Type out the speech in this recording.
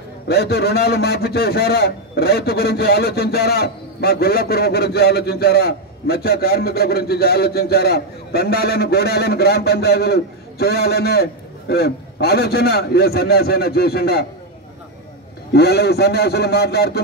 రైతు రుణాలు మాఫీ చేశారా? రైతు గురించి ఆలోచించారా? మా గొల్ల కుర్మ గురించి ఆలోచించారా? మత్స్య కార్మికుల గురించి ఆలోచించారా? తండాలను గోడాలను గ్రామ పంచాయతీలు చేయాలనే ఆలోచన ఏ సన్యాసి అయినా చేసిండా? ఇవాళ ఈ సన్యాసులు మాట్లాడుతున్నారు.